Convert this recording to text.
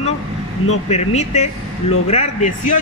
Nos permite lograr 18.